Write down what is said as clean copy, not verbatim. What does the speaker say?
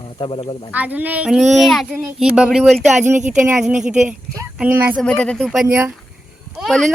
आता बरोबर बांध. अजून एक आणि अजून एक. ही बबडी बोलते अजून एक इथे आणि अजून एक इथे. आणि माझ्यासोबत आता तू पण ये. बोलून.